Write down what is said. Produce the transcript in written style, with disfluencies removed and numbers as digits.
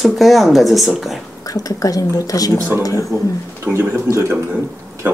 안 가졌을까요? 그렇게까지는 못하신 것 같아요. 독립선언을 독립을 해본 적이 없는.